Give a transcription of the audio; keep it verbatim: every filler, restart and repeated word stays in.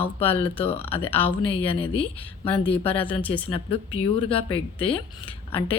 ఆవు పాలతో అదే ఆవు నెయ్యి అనేది మనం దీపారాధన చేసినప్పుడు ప్యూర్గా పెడితే అంటే.